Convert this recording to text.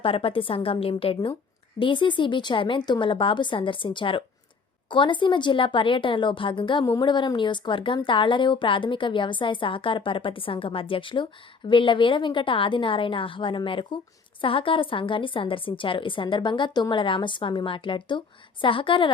పరపతి సంఘం లిమిటెడ్ను DCCB chairman Tummala బాబు సందర్శించారు. కోనసీమ జిల్లా పర్యటనలో భాగంగా ముమ్మిడివరం నియోజకవర్గం తాళ్లరేవు ప్రాథమిక వ్యవసాయ సహకార పరపతి సంఘం అధ్యక్షులు విళ్ల వీరవెంకట ఆదినారాయణ ఆహ్వానం మేరకు సహకార సంఘాన్ని సందర్శించారు. ఈ సందర్భంగా తుమ్మల రామస్వామి మాట్లాడుతూ సహకార